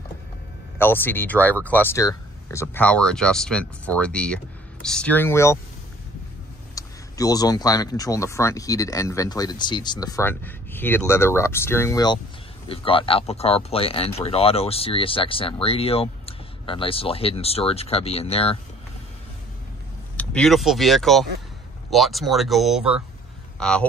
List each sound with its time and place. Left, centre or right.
0.7 s speech: centre
6.7 s speech: centre
20.2 s speech: centre